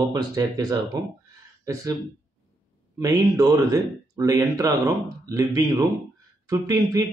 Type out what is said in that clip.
Open stair கேஸாக இருக்கும். Next main door இது. உள்ள என்ட்ரு ஆகிறோம். Living room 15 feet.